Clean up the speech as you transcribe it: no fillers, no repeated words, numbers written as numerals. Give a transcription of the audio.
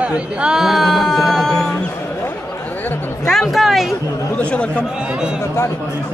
Come, Koy. هو ده الشوط الكم؟